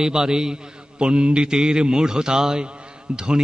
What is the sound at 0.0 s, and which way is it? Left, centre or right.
A man's voice, centre.